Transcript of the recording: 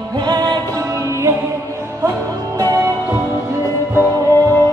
है किए हमने तुझ पे।